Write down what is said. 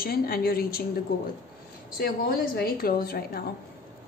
And you're reaching the goal. So your goal is very close right now.